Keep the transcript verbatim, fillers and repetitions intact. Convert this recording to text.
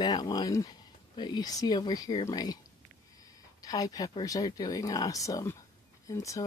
That one. But you see over here my Thai peppers are doing awesome. And so